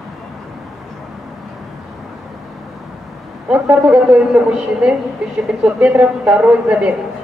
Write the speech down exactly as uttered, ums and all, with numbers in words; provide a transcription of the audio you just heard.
Ну, к старту готовятся мужчины, тысяча пятьсот метров, второй забег.